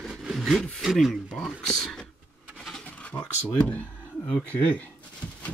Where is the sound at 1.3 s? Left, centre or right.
Centre.